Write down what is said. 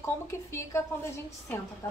Como que fica quando a gente senta, tá?